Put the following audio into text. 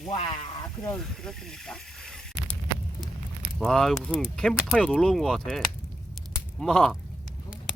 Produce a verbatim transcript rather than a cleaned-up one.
와, 그러, 그렇습니까? 와, 이거 무슨 캠프파이어 놀러 온 것 같아. 엄마.